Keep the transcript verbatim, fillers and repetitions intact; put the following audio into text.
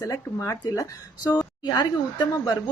Select ಮಾಡ್ತಿಲ್ಲ. So ಯಾರಿಗೆ ಉತ್ತಮ ಬರ್ಬೋದು.